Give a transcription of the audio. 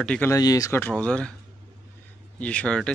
Article है, ये इसका ट्राउज़र है, ये शर्ट है।